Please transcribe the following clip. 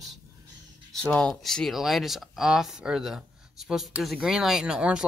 So see, the light is off, or there's a green light and an orange light.